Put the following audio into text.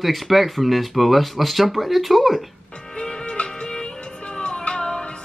To expect from this, but let's jump right into it.